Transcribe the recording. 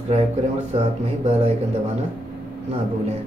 Subscribe करें और साथ में ही बेल आइकन दबाना ना भूलें।